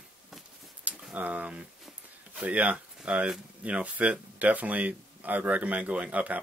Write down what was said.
But yeah, you know, fit, definitely I would recommend going up half.